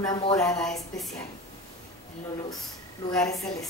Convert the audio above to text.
Una morada especial en los lugares celestiales.